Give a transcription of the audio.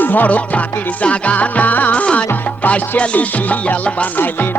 ঘরত থাকির জাগা নাই, বাসিয়ালি শিয়াল বানাইলেন।